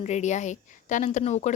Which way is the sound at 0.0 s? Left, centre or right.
Left.